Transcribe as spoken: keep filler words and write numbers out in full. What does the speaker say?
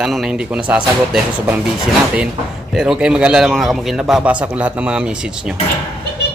Tanong na hindi ko nasasagot dahil sobrang busy natin. Pero huwag kayong mag-alala, mga kamukil, nababasa ko lahat ng mga message nyo.